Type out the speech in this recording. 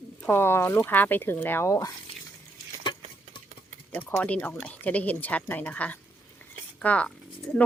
พอลูกค้าไปถึงแล้ว เดี๋ยวเคาะดินออกหน่อย จะได้เห็นชัดหน่อยนะคะ ก็